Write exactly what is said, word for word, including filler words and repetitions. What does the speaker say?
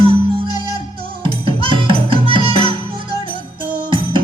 കയർത്തു പരിചുടുമലരമ്പു തൊടുത്തു.